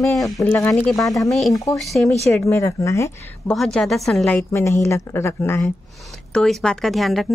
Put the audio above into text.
में लगाने के बाद हमें इनको सेमी शेड में रखना है, बहुत ज़्यादा सनलाइट में नहीं रखना है, तो इस बात का ध्यान रखना।